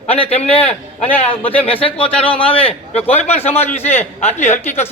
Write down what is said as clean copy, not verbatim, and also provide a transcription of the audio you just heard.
અને તેમને અને બધે મેસેજ પહોંચાડવામાં આવે કે કોઈ પણ સમાજ વિશે આટલી હલકી કક્ષા.